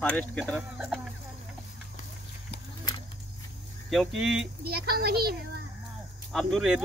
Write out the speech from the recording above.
Forest की तरफ, क्योंकि देखा वही है। अब दूर।